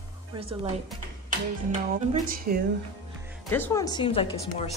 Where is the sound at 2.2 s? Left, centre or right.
Right.